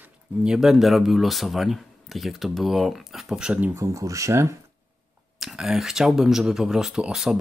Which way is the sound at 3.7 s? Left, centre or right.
Right.